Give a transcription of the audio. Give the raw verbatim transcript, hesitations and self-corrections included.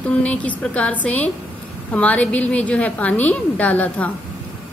तुमने किस प्रकार से हमारे बिल में जो है पानी डाला था।